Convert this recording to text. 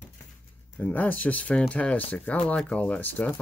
And that's just fantastic. I like all that stuff.